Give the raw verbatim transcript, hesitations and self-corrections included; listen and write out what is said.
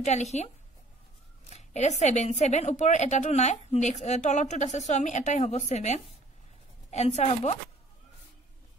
দুটা লিখিম। এতিয়া ছেভেন, ছেভেন ওপৰৰ এটাটো নাই, নেক্সট তলৰটোত আছে, চ' আমি এটাই হ'ব ছেভেন, এনচাৰ হ'ব।